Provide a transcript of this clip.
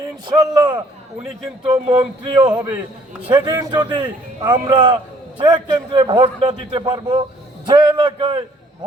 ইনশাল্লাহ উনি কিন্তু মন্ত্রীও হবে। সেদিন যদি আমরা যে কেন্দ্রে ভোট না দিতে পারবো, যে এলাকায়।